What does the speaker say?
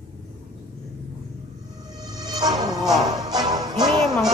Wow, ini emang.